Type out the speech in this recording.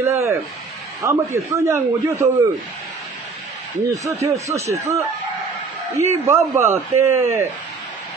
ꓡꓯ꓿ ꓮ ꓟꓶ ꓕꓲ ꓝꓲꓸ ꓠꓬ ꓥꓳꓽ ꓙꓱ ꓕꓳ ꓶ 20 ꓕꓱ 17 ꓝꓲꓸ ꓬꓲ ꓐꓹ ꓐ ꓔꓯ